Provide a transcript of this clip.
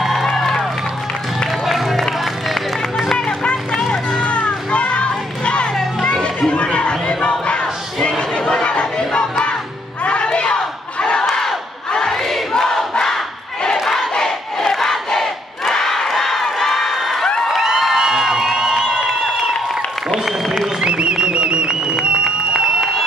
Vamos a despedirnos con Durmiendo con la Luna.